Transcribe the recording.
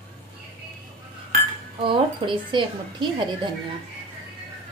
और थोड़ी सी एक मुट्ठी हरी धनिया।